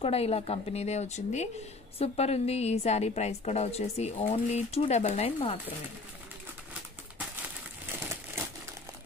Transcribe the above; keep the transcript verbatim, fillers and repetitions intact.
కూడా ఇలా కంపెనీదే వచ్చింది. సూపర్ ఉంది. ఈ శారీ ప్రైస్ కూడా వచ్చేసి only two double nine మాత్రమే.